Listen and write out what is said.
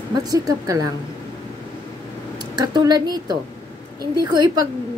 Magsikap ka lang. Katulad nito, hindi ko ipag